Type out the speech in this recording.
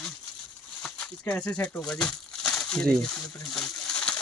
इसका ऐसे सेट होगा जी। ये देखिए इसमें प्रिंटिंग।